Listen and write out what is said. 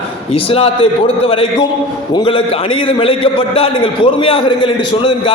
இஸ்லாத்தை பொறுத்த வரைக்கும் உங்களுக்கு அநீதம் இழைக்கப்பட்டால் நீங்கள் பொறுமையாக இருங்கள் என்று சொன்னதன்.